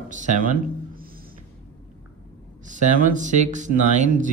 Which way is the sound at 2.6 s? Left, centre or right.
Right.